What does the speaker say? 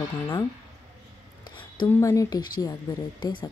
ಹೋಗೋಣ. ತುಂಬಾ ಟೇಸ್ಟಿಯಾಗಿ ಬರುತ್ತೆ.